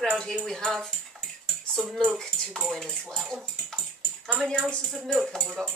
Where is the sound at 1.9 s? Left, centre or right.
Centre.